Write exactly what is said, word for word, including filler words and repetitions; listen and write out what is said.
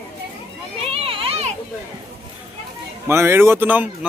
మనం ఏడుపోతున్నాం.